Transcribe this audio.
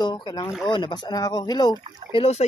Kailangan, oh, nabasa na ako. Hello. Hello sa